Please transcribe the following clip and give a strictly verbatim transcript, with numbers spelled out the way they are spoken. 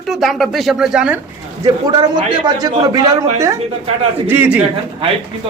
একটু দামটা বেশি, আপনারা জানেন যে পোটার মধ্যে বা যে কোনো বিড়ালের মধ্যে। জি জি হাইট কিন্তু।